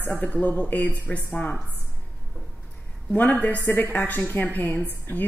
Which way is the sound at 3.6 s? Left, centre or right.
Left.